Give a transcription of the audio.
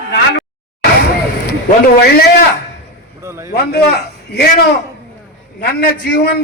ನಾನು ಒಂದು ಒಳ್ಳೆಯ ಒಂದು ಏನು ನನ್ನ ಜೀವನ.